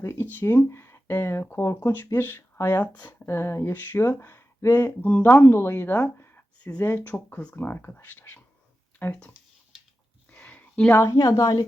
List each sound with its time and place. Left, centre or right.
0.0 s speech: left
3.2 s speech: left
10.3 s a sound: left
10.9 s a woman's voice: left
11.3 s a woman's voice: left